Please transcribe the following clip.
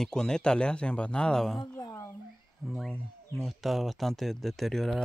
Ni cuneta le hacen, va, nada, va. Nada. No, no está bastante deteriorada.